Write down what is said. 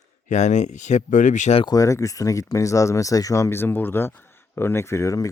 Yani hep böyle bir şeyler koyarak üstüne gitmeniz lazım. Mesela şu an bizim burada, örnek veriyorum, bir